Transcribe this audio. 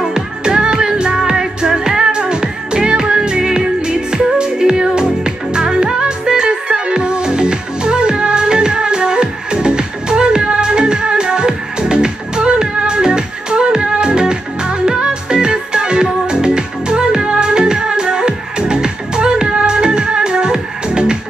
Love like an arrow, it will lead me to you. I'm lost in Istanbul. Oh na na na na, oh na na na na, oh na na, oh na na. I'm lost in Istanbul. Oh na na na na, oh na na na na.